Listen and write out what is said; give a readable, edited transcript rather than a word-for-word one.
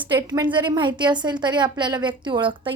Statement जरी माहिती असेल तरी आपल्याला व्यक्ती ओळखता.